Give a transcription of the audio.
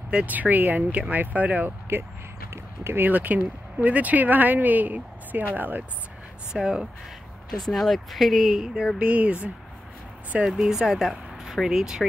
The tree and get my photo. Get me looking with the tree behind me. See how that looks. So doesn't that look pretty? There are bees. So these are the pretty trees.